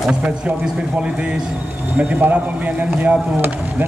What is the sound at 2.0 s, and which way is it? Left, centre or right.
Speech, right.